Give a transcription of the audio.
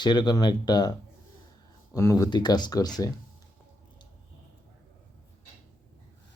সেরকম একটা অনুভূতি কাজ করছে।